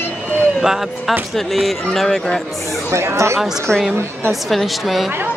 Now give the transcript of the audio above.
But I have absolutely no regrets. That ice cream has finished me.